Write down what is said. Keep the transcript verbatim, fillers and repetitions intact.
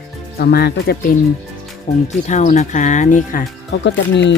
ต่อมาก็จะเป็นผงขี้เถ้านะคะนี่ค่ะเขาก็จะมี